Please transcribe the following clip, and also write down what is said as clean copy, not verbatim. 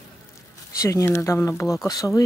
Сьогодні недавно була косовиця.